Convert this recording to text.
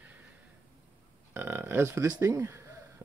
As for this thing,